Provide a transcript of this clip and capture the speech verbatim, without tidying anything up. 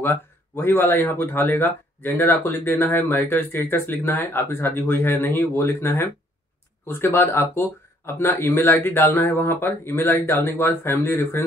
होगा वही वाला यहाँ पर उठा लेगा। जेंडर आपको लिख देना है, मैरिटल स्टेटस लिखना है, आपकी शादी हुई है नहीं वो लिखना है। उसके बाद आपको अपना email I D डालना है वहाँ पर। Email I D डालने के बाद फैमिली रेफरेंस।